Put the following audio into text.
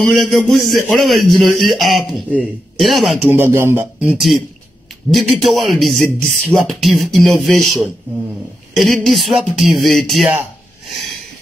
Omulembe guzze, olaba zino app. Era abantu mbagamba nti digital world is a disruptive innovation. Eri disruptive etya?